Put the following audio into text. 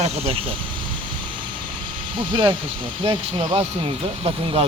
Arkadaşlar. Bu fren kısmı. Fren kısmına bastığınızda bakın gaz.